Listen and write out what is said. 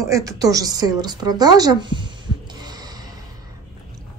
Это тоже sale, распродажа.